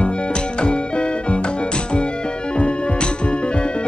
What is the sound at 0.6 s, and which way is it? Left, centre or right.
Music, left.